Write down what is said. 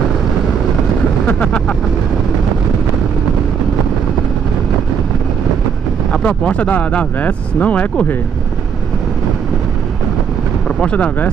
A proposta da Versys não é correr. A proposta da Versys